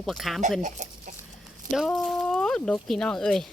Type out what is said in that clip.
บักขามเพิ่น ดกดกพี่น้องเอ้ย